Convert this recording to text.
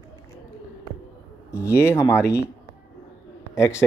ये हमारी एक्स।